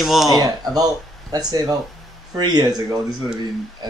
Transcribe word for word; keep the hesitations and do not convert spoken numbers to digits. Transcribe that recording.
Anymore. Yeah, about, let's say about three years ago, this would have been a